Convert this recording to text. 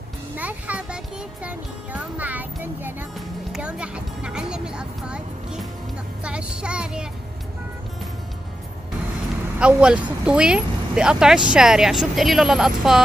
مرحبا، كيفكم؟ اليوم معكم جنى، واليوم رح نعلم الأطفال كيف نقطع الشارع. أول خطوة بقطع الشارع، شو بتقولي له للأطفال؟